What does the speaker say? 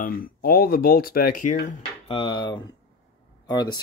All the bolts back here are the